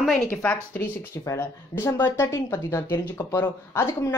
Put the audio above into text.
நம்ம இன்னைக்கு facts 365ல December 13 பற்றி தான் தெரிஞ்சுக்க போகிறோம். அதுக்கு முன்னாடி.